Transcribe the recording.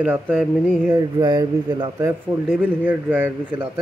कहलाता है, mini hair dryer भी कहलाता है, foldable hair dryer भी कहलाता है।